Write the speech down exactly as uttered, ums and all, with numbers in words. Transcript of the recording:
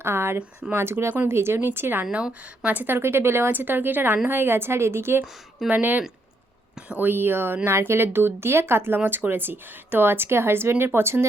আর মাছগুলো এখন ভেজেও নিচ্ছি, রান্নাও মাছের তরকারিটা, বেলে মাছের তরকারিটা রান্না হয়ে গেছে। আর এদিকে মানে ওই নারকেলের দুধ দিয়ে কাতলা মাছ করেছি। তো আজকে হাজব্যান্ডের পছন্দের।